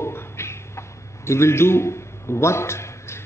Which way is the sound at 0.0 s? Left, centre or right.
Left.